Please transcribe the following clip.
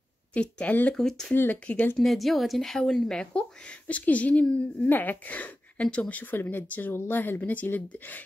تيتعلك ويتفلك كي قالت ناديه، وغادي نحاول نمعكو باش كيجيني معك. أنتم شوفوا البنات الدجاج، والله البنات الا.